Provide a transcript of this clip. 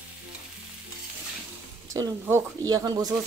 চলুন হোক, এখন বসে বসে।